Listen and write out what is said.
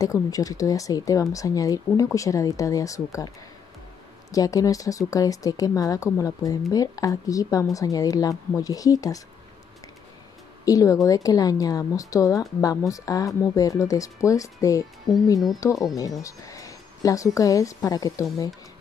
Con un chorrito de aceite vamos a añadir una cucharadita de azúcar. Ya que nuestra azúcar esté quemada, como la pueden ver, aquí vamos a añadir las mollejitas. Y luego de que la añadamos toda, vamos a moverlo después de un minuto o menos. El azúcar es para que tome